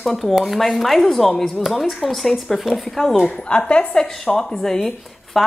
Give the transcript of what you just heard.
Quanto homem, mas mais os homens, viu? Os homens quando sentem esse perfume ficam louco. Até sex shops aí.